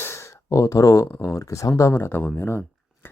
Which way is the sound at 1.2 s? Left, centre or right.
Left.